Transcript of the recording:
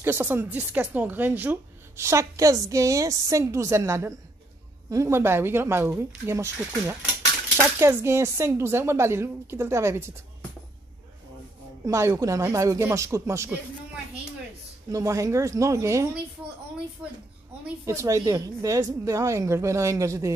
Ke 70 kès nan grenn jou, chak kès genyen 5 douzèn ladan. Mwen bay, wi, gen lòt mayo, wi, gen manch kout kounya. Chak kès genyen 5 douzèn, mwen ba li, kite l travay pitit. Mayo kounya, mayo gen manch kout, manch kout. There's no more hangers. No more hangers? Non, gen. Only for It's right there. There are hangers, but no hangers there.